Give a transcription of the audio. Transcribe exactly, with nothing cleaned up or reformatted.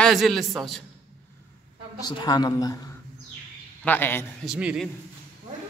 عازل للصوت. سبحان الله، رائعين جميلين.